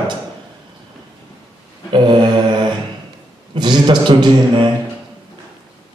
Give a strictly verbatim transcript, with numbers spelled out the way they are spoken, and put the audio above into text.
Eh, Visita Studine.